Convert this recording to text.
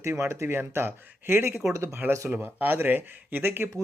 ಮಾಡ್ತೀವಿ ಅಂತ ಹೇಳಿಕೆ ಕೊಡೋದು ಬಹಳ ಸುಲಭ. ಆದರೆ ಇದಕ್ಕೆ.